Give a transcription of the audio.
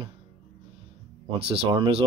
Once this arm is